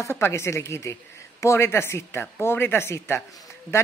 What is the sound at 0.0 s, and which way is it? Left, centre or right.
A woman's voice, left.